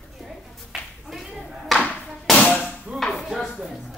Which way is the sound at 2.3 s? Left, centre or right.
Left.